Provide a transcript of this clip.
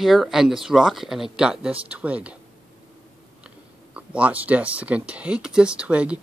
Here and this rock, and I got this twig. Watch this. I'm going to take this twig.